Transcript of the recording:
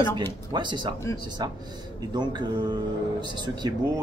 Bien. Ouais, c'est ça, c'est ça. Et donc, c'est ce qui est beau.